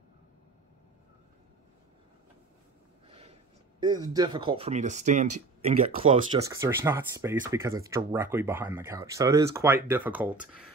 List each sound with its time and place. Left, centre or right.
3.1 s a sound: right
3.8 s speech: centre
6.5 s speech: centre